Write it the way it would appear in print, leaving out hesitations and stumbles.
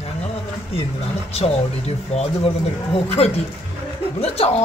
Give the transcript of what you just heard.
ഞങ്ങൾ വന്നിട്ട് തിരിഞ്ഞതാണ് ചോടിയിട്ട് അതുപോലെ തന്നെ ഒരു പോക്ക് പറ്റി. ഇവിടെ.